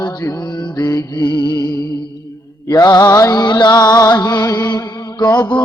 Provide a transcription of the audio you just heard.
জিন্দেগি। ইয়া ইলাহি। কবুল।